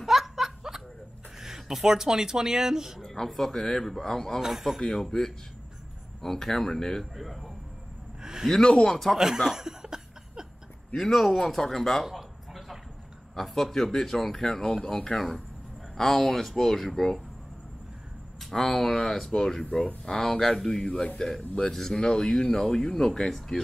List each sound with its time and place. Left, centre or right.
0.0 s snicker: centre
1.4 s speech: centre
3.0 s speech: centre
4.4 s a man's voice: centre
4.7 s speech: centre
8.2 s a sound: centre
8.8 s speech: centre
9.4 s cough: centre
11.0 s speech: centre
12.1 s a sound: centre
13.4 s speech: centre
18.4 s speech: centre